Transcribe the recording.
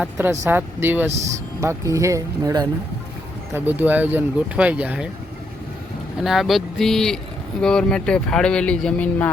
માત્ર 7 દિવસ બાકી છે મેળાના, તો બધું આયોજન ગોઠવાઈ જાય. અને આ બધી ગવર્મેન્ટે ફાળવેલી જમીનમાં.